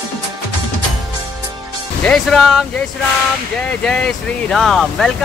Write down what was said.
Jai Shriram, Jai Shriram, Jai Jai Shriram. Welcome.